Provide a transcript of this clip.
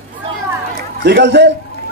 Si galtee?